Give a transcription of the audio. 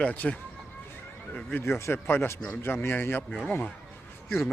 Belki video şey paylaşmıyorum, canlı yayın yapmıyorum ama yürüme.